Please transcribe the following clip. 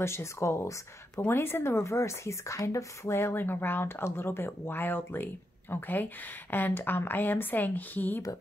His goals. But when he's in the reverse, he's kind of flailing around a little bit wildly, okay? And I am saying he, but